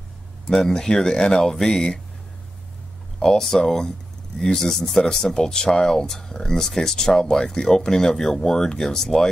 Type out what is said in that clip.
Then here the NLV also uses, instead of simple child, or in this case childlike, the opening of your word gives light.